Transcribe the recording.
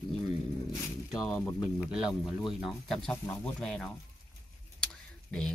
cho một mình một cái lồng và nuôi nó, chăm sóc nó, vuốt ve nó để.